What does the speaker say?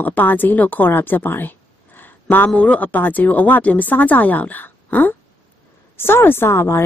အပါကြီးလို့ခေါ်တာဖြစ်ပါတယ်။မာမူတို့အပါကြီးတို့အဝပြင်မစားကြရဘူးလားဟမ်။စားရစားရပါတယ်။